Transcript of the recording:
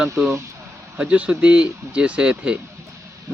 પરંતુ હજુ સુધી જે છે તે.